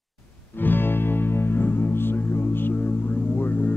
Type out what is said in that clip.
You'll see us everywhere.